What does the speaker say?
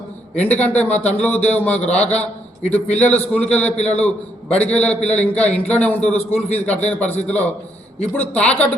ఎందుకంటే మా తండ్రుల ఉద్యోగం మాకు రాక ఇటు పిల్లలు స్కూల్కి వెళ్ళే పిల్లలు, బడికి వెళ్ళే పిల్లలు ఇంకా ఇంట్లోనే ఉంటారు, స్కూల్ ఫీజు కట్టలేని పరిస్థితిలో. ఇప్పుడు తాకట్టు.